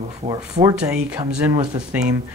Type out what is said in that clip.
Before. Forte, he comes in with the theme.